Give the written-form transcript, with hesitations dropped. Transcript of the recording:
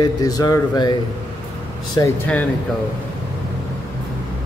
Deserve satanico.